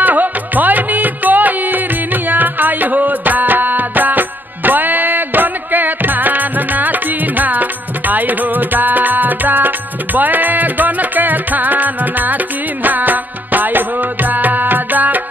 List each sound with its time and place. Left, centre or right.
0.0 s music: right